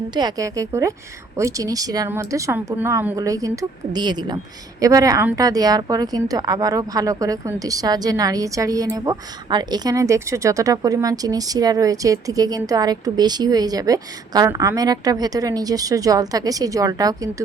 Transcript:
কিন্তু একে একে করে ওই চিনির শিরার মধ্যে সম্পূর্ণ আমগুলোই কিন্তু দিয়ে দিলাম। এবারে আমটা দেওয়ার পরে কিন্তু আবারও ভালো করে খুন্তির সাহায্যে নাড়িয়ে চাড়িয়ে নেব। আর এখানে দেখছো যতটা পরিমাণ চিনির শিরা রয়েছে এর থেকে কিন্তু আর একটু বেশি হয়ে যাবে, কারণ আমের একটা ভেতরে নিজস্ব জল থাকে, সেই জলটাও কিন্তু।